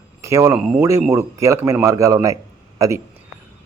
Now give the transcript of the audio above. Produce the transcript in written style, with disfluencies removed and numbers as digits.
కేవలం మూడే మూడు కీలకమైన మార్గాలు ఉన్నాయి. అది.